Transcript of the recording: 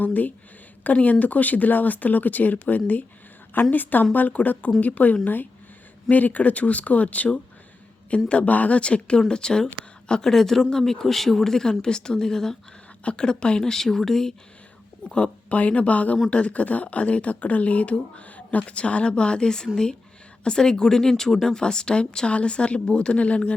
ఉంది. కానీ ఎందుకో శిథిలావస్థలోకి చేరిపోయింది. అన్ని స్తంభాలు కూడా కుంగిపోయి ఉన్నాయి. మీరు ఇక్కడ చూసుకోవచ్చు ఎంత బాగా చెక్కి ఉండొచ్చారు. అక్కడ ఎదురుగా మీకు శివుడిది కనిపిస్తుంది కదా, అక్కడ పైన శివుడిది ఒక పైన భాగం ఉంటుంది కదా, అదైతే అక్కడ లేదు. నాకు చాలా బాధేసింది. అసలు ఈ గుడి నేను చూడడం ఫస్ట్ టైం. చాలాసార్లు బోధన వెళ్ళాను.